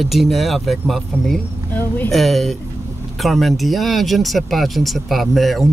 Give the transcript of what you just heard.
Dîner avec ma famille. Ah oui. Et Carmen dit, ah, je ne sais pas, je ne sais pas. Mais un